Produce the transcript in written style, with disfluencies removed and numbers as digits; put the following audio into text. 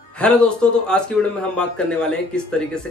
Hello दोस्तों, तो आज की वीडियो में हम बात करने वाले हैं किस तरीके से।